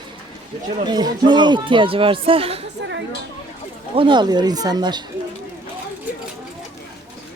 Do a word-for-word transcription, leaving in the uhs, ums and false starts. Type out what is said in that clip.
E, neye ihtiyacı varsa onu alıyor insanlar.